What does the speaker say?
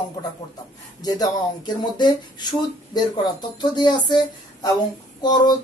অঙ্কটা করতাম। যেহেতু আমার অঙ্কের মধ্যে সুদ বের করার তথ্য দিয়ে আছে এবং কর।